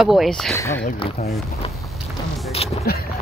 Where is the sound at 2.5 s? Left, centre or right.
Left.